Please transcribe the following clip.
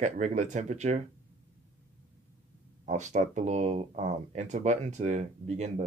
At regular temperature, I'll start the little enter button to begin the